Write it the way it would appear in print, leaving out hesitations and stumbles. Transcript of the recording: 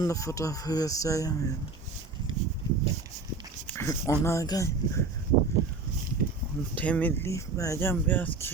Da fotoğrafı gösteremiyorum. Ona göre onu temizleyip vereceğim biraz.